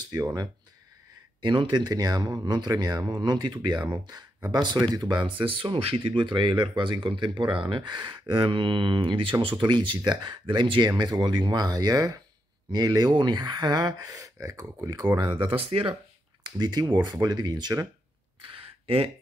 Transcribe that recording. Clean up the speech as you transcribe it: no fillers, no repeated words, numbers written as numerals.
Questione. E non tenteniamo, non tremiamo, non titubiamo. Abbasso le titubanze, sono usciti due trailer quasi in contemporanea, diciamo sotto l'egida della MGM Metro Goldwyn Mayer, miei leoni, ecco quell'icona da tastiera, di Teen Wolf, Voglia di vincere, e